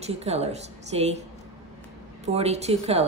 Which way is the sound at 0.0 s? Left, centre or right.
Centre.